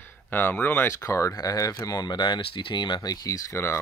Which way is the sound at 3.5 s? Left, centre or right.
Left.